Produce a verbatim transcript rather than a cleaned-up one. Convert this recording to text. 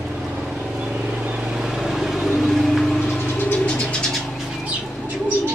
(no speech)